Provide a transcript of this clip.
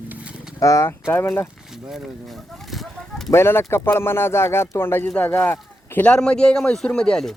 काय म्हणला? बैलाला कपाळ म्हणा जागा, तोंडाची जागा. खिलारमध्ये आहे का म्हैसूरमध्ये आले?